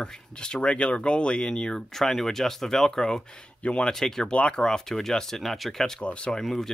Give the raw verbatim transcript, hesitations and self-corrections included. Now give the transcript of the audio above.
Just a regular goalie and you're trying to adjust the Velcro, you'll want to take your blocker off to adjust it, not your catch glove. So I moved it.